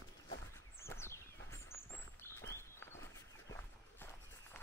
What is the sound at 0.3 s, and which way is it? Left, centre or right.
Walk, centre.